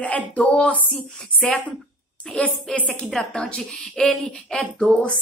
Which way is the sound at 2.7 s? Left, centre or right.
Left.